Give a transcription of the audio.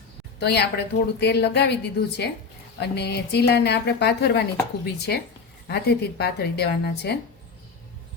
તો અહીંયા આપણે થોડું તેલ લગાવી દીધું છે અને ચીલાને આપણે પાથરવાની જ ખૂબી છે, હાથેથી જ પાથરી દેવાના છે.